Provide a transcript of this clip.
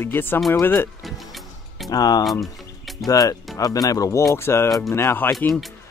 Get somewhere with it. But I've been able to walk, so I've been out hiking.